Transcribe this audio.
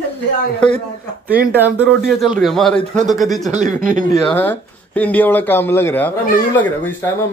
भाई, 3 टाइम तो रोटियां चल रही है हमारा, इतना तो कभी चली भी नहीं इंडिया है। इंडिया वाला काम लग रहा है, नहीं लग रहा है इस टाइम।